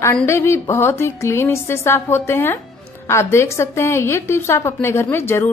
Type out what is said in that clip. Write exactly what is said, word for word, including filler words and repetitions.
अंडे भी बहुत ही क्लीन इससे साफ होते हैं। आप देख सकते हैं। ये टिप्स आप अपने घर में जरूर।